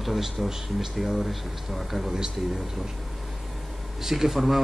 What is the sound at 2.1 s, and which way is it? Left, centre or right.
Speech, centre.